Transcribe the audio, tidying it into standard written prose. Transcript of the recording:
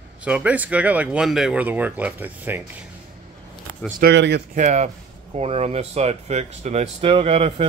So basically I got like one day worth of work left, I think. So I still got to get the cab corner on this side fixed, and I still got to